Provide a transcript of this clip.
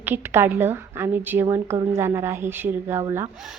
Kit काढलं. आम्ही जेवण करून जाणार आहे शिरगावला.